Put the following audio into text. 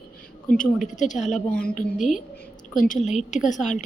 కొంచెం ఉడికితే చాలా బాగుంటుంది. కొంచెం లైట్గా సాల్ట్.